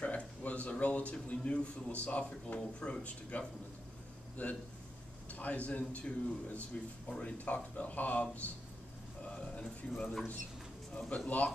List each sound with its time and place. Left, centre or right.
0.0 s a man's voice: left
4.4 s a man's voice: left
9.2 s a man's voice: centre